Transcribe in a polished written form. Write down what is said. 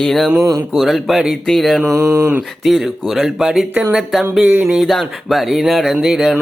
தினமும் குறள் படித்திடணும். திருக்குறள் படித்தென்ன தம்பி நீதான் வழி நடந்திடணும்.